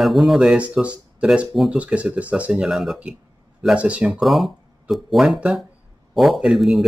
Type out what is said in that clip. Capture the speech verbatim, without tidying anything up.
Alguno de estos tres puntos que se te está señalando aquí. La sesión Chrome, tu cuenta o el